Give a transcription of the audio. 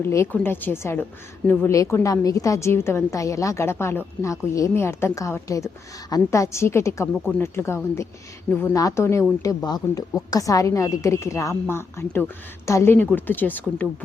లేకుండా చేశాడు. నువ్వు లేకుండా మిగతా జీవితం అంతా ఎలా గడపాలో నాకు ఏమీ అర్థం కావట్లేదు. అంతా చీకటి కమ్ముకున్నట్లుగా ఉంది. నువ్వు నాతోనే ఉంటే బాగుండు. ఒక్కసారి నా దగ్గరికి రామ్మా అంటూ తల్లిని గుర్తు చేసుకుంటూ.